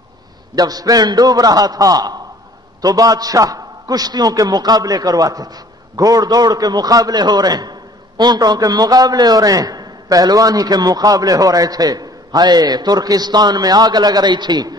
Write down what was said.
जब स्पेन डूब रहा था तो बादशाह कुश्तियों के मुकाबले करवाते थे, घोड़ दौड़ के मुकाबले हो रहे हैं, ऊंटों के मुकाबले हो रहे हैं, पहलवानी के मुकाबले हो रहे थे। हाय, तुर्किस्तान में आग लग रही थी।